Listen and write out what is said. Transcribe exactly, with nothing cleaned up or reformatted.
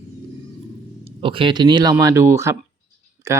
โอเค ทีนี้เรามาดูครับ